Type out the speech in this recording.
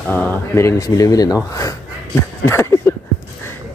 मेरो इङ्ग्लिस मिल्यो मिलेन हौ।